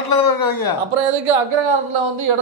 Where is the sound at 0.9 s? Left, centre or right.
Right.